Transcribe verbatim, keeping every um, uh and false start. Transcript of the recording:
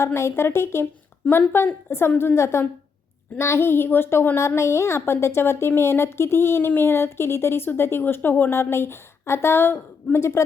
नाही तर ठीक आहे, मन पण समजून जातं, नाही ही गोष्ट होणार नाही आहे, आपण त्याच्यावरती मेहनत कितीही मेहनत केली तरीसुद्धा ती गोष्ट होणार नाही. आता म्हणजे प्र.